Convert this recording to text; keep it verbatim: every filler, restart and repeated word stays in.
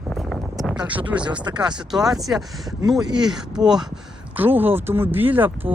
Так що, друзі, ось така ситуація. Ну і по кругу автомобіля, по